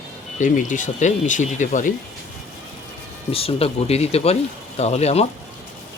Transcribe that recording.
রেমেডির সাথে মিশিয়ে দিতে পারি, মিশ্রণটা ঘটিয়ে দিতে পারি, তাহলে আমার।